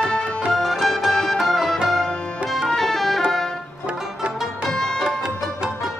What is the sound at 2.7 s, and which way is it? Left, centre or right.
Music, centre.